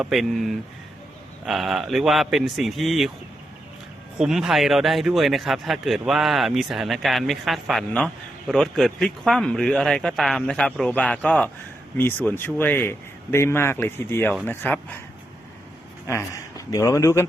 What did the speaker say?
เป็น เรียกว่าเป็นสิ่งที่ คุ้มภัยเราได้ด้วยนะครับ ถ้าเกิดว่ามีสถานการณ์ไม่คาดฝันเนาะรถเกิดพลิกคว่ำหรืออะไรก็ตามนะครับ roll bar ก็มีส่วนช่วยได้มากเลยทีเดียวนะครับ เดี๋ยวเรามาดูกัน